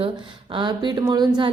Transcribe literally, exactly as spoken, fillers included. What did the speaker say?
पीठ मळून झालं.